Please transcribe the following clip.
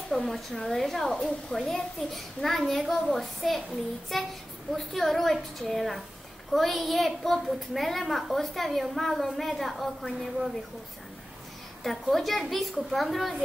Bespomoćno ležao u kolijevci, na njegovo se lice spustio roj pčela, koji je poput melema ostavio malo meda oko njegovih usana. Također biskup Ambrozije.